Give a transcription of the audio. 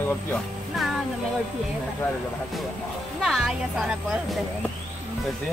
Golpeó? No, no me golpeé. Claro que la No, yo sola puedo. Pues sí.